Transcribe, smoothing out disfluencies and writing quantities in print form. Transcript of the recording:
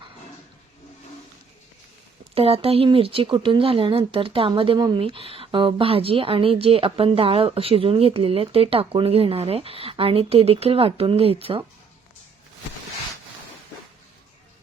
तर आता ही मिरची कुटून झाल्यानंतर त्यामध्ये मम्मी भाजी आणि जे आपण डाळ शिजवून घेतलेले ते टाकून घेणार आहे आणि ते देखील वाटून घ्यायचं.